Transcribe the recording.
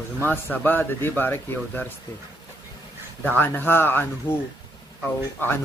زما سبا د دې باره کې یو درس دی، د عنها، عنه او.